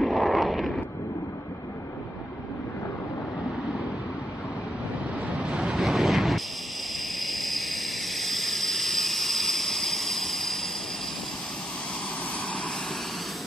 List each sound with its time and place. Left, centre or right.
0.0 s a sound: centre
5.3 s waves: centre
5.8 s vehicle: centre